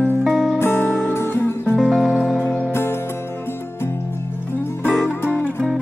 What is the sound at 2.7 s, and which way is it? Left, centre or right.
Music, left.